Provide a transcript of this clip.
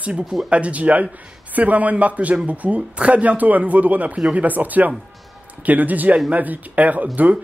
Merci beaucoup à DJI. C'est vraiment une marque que j'aime beaucoup. Très bientôt, un nouveau drone a priori va sortir, qui est le DJI Mavic Air 2.